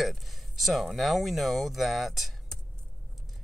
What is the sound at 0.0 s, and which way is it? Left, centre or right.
Speech, centre.